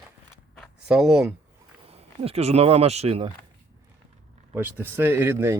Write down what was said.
Салон. Я ж кажу, нова машина. Бачите, все рідненьке.